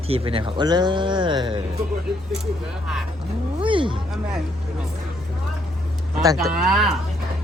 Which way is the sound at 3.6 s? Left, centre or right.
Centre.